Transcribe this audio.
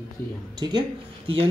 ठीक है।